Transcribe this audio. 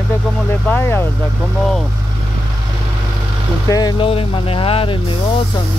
De cómo les vaya, ¿verdad? Cómo ustedes logren manejar el negocio.